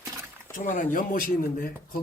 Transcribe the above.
조만한 연못이 있는데.